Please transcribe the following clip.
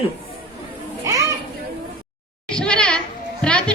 ಪ್ರಾಥಮಿಕ.